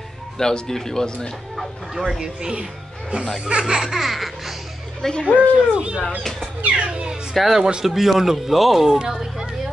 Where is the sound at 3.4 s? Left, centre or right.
Right; by 4.5 s centre.